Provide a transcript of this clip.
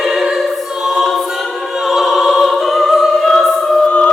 Сонце правди.